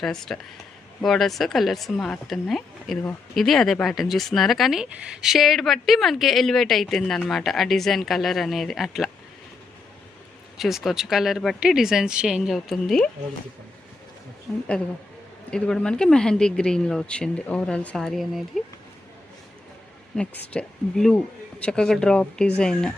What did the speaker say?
Contrast borders, colours మారుతున్నాయి. ఇదిగో, ఇది అదే ప్యాటర్న్ చూస్తున్నారా? కానీ షేడ్ బట్టి మనకి ఎలివేట్ అవుతుంది అనమాట ఆ డిజైన్ కలర్ అనేది. అట్లా చూసుకోవచ్చు, కలర్ బట్టి డిజైన్స్ చేంజ్ అవుతుంది. అదిగో, ఇది కూడా మనకి మెహందీ గ్రీన్లో వచ్చింది ఓవరాల్ సారీ అనేది. నెక్స్ట్ బ్లూ, చక్కగా డ్రాప్ డిజైన్.